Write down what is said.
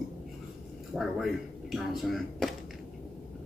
Right away, you know what I'm saying?